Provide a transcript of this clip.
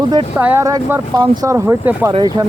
Tyre একবার puncture হইতে পারে এখানে।